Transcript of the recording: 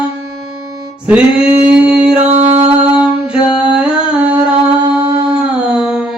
Shri Ram Jai Ram.